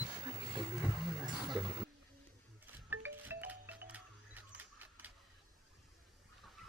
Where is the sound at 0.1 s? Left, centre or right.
Centre.